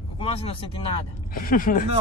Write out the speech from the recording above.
Como assim não sente nada? Não.